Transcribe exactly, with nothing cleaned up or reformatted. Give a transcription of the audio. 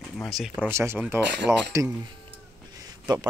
Masih proses untuk loading untuk.